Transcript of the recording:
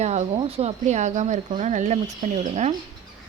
ஆகும். ஸோ அப்படி ஆகாமல் இருக்கணும்னா நல்லா மிக்ஸ் பண்ணி விடுங்க.